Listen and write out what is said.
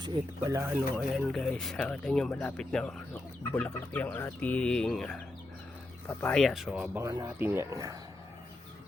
Ito pala ano, ayan guys, nakita nyo malapit na, no, bulaklak yung ating papaya. So abangan natin yan.